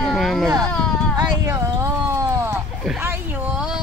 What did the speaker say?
哎呦，哎呦。